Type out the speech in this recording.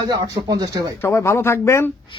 850 টাকা ভাই। সবাই ভালো থাকবেন।